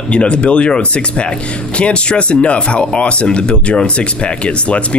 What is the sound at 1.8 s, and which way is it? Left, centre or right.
Speech, left.